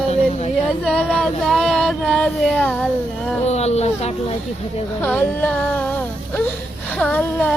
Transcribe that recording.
নিয়ে চলে যায় না রে আল্লাহ। ও আল্লাহ, কাটলাই কি খেতে যাবে? আল্লাহ, আল্লাহ।